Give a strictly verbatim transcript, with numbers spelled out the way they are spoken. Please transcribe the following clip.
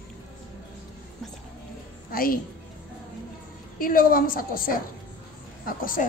Ahí. Y luego vamos a coser, a coser.